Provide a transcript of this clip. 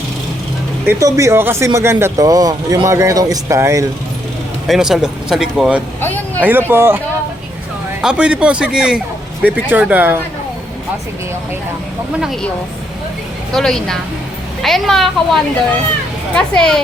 Ito, BO, kasi maganda to. Yung mga ganitong style. Ayun, sa likod. Oh, yun nga. Ay, hello po. Ah, pwede po. Sige. May picture daw. Oh, sige, okay lang. Huwag mo nang i-off. Tuloy na. Ayan mga ka-wonder. Kasi,